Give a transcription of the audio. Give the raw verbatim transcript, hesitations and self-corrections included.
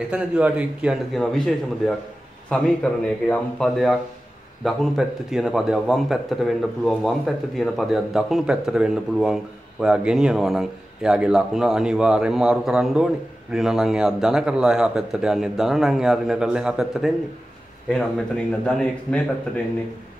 එතනදී ඔයාට කියන්න තියෙන විශේෂම දෙයක්, සමීකරණයක යම් පදයක් දකුණු පැත්තේ තියෙන පදයක් වම් පැත්තට වෙන්න පුළුවන්, වම් පැත්තේ තියෙන පදයක් දකුණු පැත්තට වෙන්න පුළුවන්. ඔයා ගෙනියනවා නම් එයාගේ ලකුණ අනිවාර්යෙන් මාරු කරන්න ඕනේ. ඍණ නම් එයා ධන කරලා එහා පැත්තට යන්නේ, ධන නම් එයා ඍණ කරලා එහා පැත්තට එන්නේ. එහෙනම් මෙතන ඉන්න ධන x මේ පැත්තට එන්නේ.